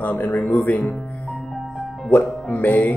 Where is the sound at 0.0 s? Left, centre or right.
Left.